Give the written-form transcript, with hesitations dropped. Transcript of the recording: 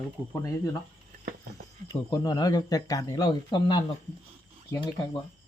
กูคนไหนซื่อเนาะ กูคนเนาะ เราจะจัดการให้เราตำนานเนาะ เขียงไกลๆ บ่